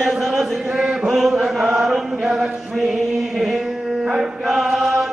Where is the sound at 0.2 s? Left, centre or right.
Centre.